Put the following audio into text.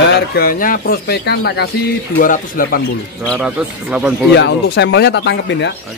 Harganya prospekan tak kasih 280. 280. Iya, untuk sampelnya tak tangkepin ya.